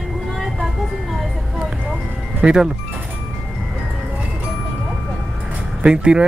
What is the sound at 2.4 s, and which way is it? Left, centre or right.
Speech, centre.